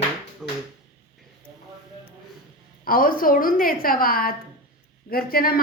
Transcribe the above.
अहो, सोडून द्यायचा वाद घरच्यांना.